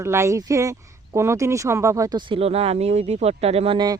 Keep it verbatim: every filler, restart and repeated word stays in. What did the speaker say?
লাইফে কোনো দিনই সম্ভব হয়তো ছিল না। আমি ওই বিপদটারে মানে।